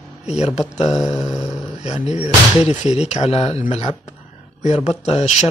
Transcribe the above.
يربط يعني périphérique على الملعب ويربط الشرق.